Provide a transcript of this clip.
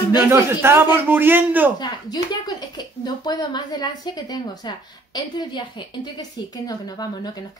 No nos estábamos muriendo. O sea, yo ya es que no puedo más del ansia que tengo. O sea, entre el viaje, entre que sí, que no, que nos vamos, no, que nos